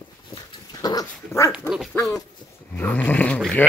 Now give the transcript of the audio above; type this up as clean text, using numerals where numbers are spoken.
Good.